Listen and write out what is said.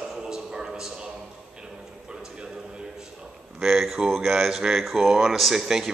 Cool as a part of a song, you know, we can put it together later. So. Very cool, guys. Very cool. I want to say thank you.